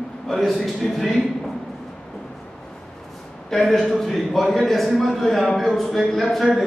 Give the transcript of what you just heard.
और ये 63 10 raised to 3, और ये डेसिमल जो यहाँ पे उसको एक लेफ्ट साइड ले।